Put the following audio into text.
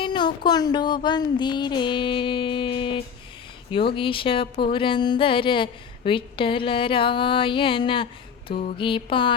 ಕೊಂಡು ಬಂದಿರೇ. ಯೋಗೀಶ ಪುರಂದರ ವಿಠಲರಾಯನ ತೂಗಿ.